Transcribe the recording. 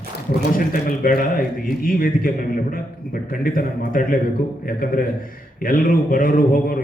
Promotion ಟೈಮಲ್ಲಿ ಬೇಡ, ಇದು ಈ ವೇದಿಕೆ ಮೇಲೆ ಬೇಡ, ಬಟ್ ಖಂಡಿತ ನಾನು ಮಾತಾಡಲೇಬೇಕು. ಯಾಕಂದರೆ ಎಲ್ಲರೂ ಬರೋರು ಹೋಗೋರು.